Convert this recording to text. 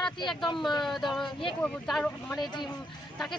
একদম ইয়ে করবো, তার মানে যে তাকে।